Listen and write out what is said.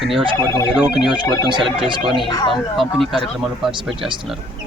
నియోజకవర్గం ఏదో ఒక నియోజకవర్గం సెలెక్ట్ చేసుకొని పంపిణీ కార్యక్రమాలు పార్టిసిపేట్ చేస్తున్నారు.